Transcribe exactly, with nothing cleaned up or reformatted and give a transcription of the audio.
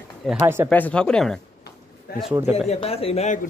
हां इसे पैसे थोड़ा को देवना ये सूट दे पैसे। पैसे।